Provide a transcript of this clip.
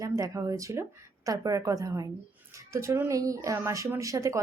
দেখা হয়েছিল, তারপর আর কথা হয়নি। তো চলুন এই মাসিমণির সাথে।